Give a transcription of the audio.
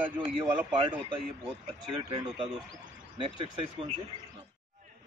जो ये वाला पार्ट होता है ये बहुत अच्छे से ट्रेंड होता है दोस्तों। नेक्स्ट एक्सरसाइज कौन सी है?